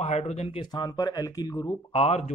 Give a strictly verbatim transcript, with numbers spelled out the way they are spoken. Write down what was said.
Hydrogen के स्थान पर alkyl group are.